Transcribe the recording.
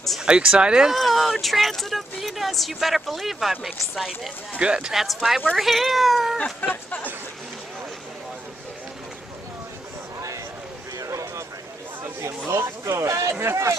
Are you excited? Oh, Transit of Venus, you better believe I'm excited. Good. That's why we're here. You look good.